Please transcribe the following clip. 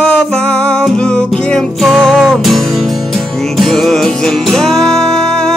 I'm looking for. 'Cause the love.